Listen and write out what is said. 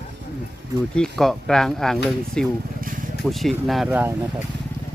อยู่ที่เกาะกลางอ่างเลิงซิว กุชินารายณ์นะครับ